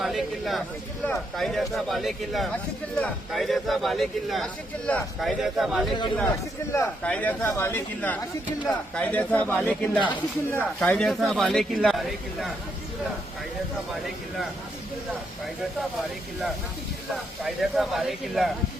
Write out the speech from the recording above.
बालेकिल्ला, कायद्याचा बालेकिल्ला, कायद्याचा बालेकिल्ला, कायद्याचा बालेकिल्ला, कायद्याचा बालेकिल्ला, कायद्याचा बालेकिल्ला, कायद्याचा बालेकिल्ला, बालेकिल्ला, कायद्याचा बालेकिल्ला, कायद्याचा बालेकिल्ला, कायद्याचा बालेकिल्ला.